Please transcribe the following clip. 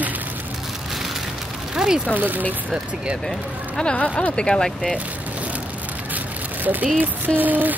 How these gonna look mixed up together? I don't think I like that. But these two.